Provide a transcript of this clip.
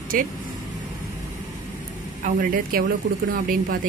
அவங்க ரெண்டு பேருக்கு எவ்வளோ கொடுக்கணும் அப்படின்னு பார்த்தீங்கன்னா.